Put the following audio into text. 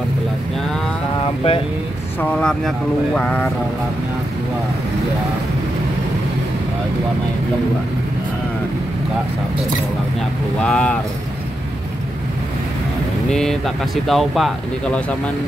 Gelasnya sampai solarnya keluar. Solarnya keluar, iya. Nah, itu warna hitam. Nah, buka sampai solarnya keluar. Nah, ini tak kasih tahu Pak, ini kalau sampean.